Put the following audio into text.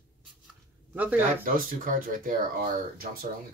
Nothing else. Those two cards right there are Jumpstart only.